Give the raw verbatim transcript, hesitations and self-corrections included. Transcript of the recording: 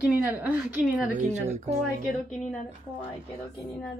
気になる。気になる、気になる。怖いけど気になる。怖いけど気になる。